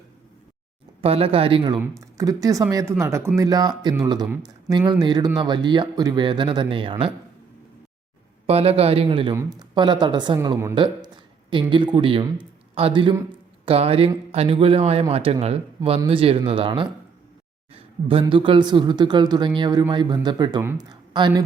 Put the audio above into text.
പല കാര്യങ്ങളും കൃത്യസമയത്ത് നടക്കുന്നില്ല എന്നുള്ളതും നിങ്ങൾ നേരിടുന്ന വലിയ ഒരു വേദന തന്നെയാണ്. പല കാര്യങ്ങളിലും പല തടസ്സങ്ങളുമുണ്ട്. എങ്കിൽ കൂടിയും അതിലും കാര്യം അനുകൂലമായ മാറ്റങ്ങൾ വന്നു ചേരുന്നതാണ്. ബന്ധുക്കൾ, സുഹൃത്തുക്കൾ തുടങ്ങിയവരുമായി ബന്ധപ്പെട്ടും.